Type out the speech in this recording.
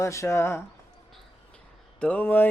ভালোবাসা তোমায়।